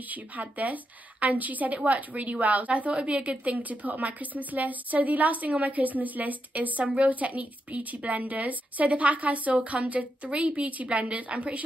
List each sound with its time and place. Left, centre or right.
0.1 s a woman's voice: right